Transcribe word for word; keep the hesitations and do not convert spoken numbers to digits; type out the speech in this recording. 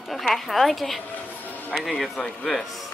Okay, I like it. I think it's like this.